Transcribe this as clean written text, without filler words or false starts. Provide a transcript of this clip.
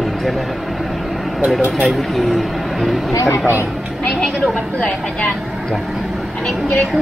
ใช่ไหมฮะ ก็เลยต้องใช้วิธี ขั้นตอน ให้กระดูกมันเปื่อยค่ะอาจารย์ จ้ะ อันนี้เพิ่งจะได้ครึ่ง